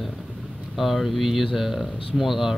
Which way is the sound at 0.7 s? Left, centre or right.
Centre.